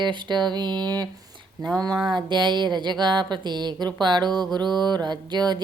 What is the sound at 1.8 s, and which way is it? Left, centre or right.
Speech, right.